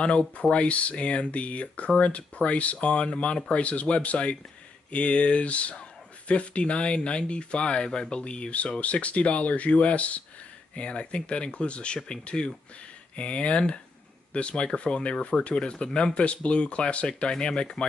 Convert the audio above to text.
Monoprice, and the current price on Monoprice's website is $59.95, I believe. So $60 US, and I think that includes the shipping too. And this microphone, they refer to it as the Memphis Blue Classic Dynamic